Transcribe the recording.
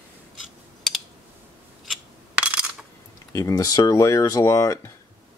Even the Suhr layers a lot.